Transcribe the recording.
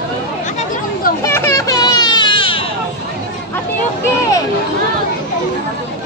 Asa si Dongdong? Ate Yuki!